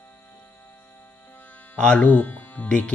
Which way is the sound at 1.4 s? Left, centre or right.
Left.